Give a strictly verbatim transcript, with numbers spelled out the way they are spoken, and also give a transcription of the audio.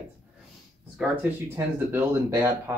Scar tissue tends to build in bad